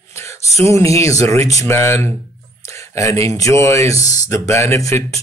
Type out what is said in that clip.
Soon he is a rich man and enjoys the benefit.